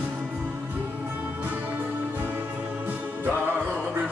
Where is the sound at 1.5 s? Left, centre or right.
Right.